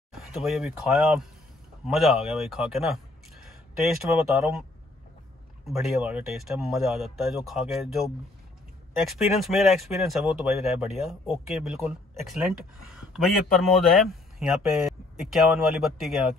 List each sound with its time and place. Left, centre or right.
0.1 s speech: centre
4.1 s speech: centre
5.7 s speech: centre
12.3 s speech: centre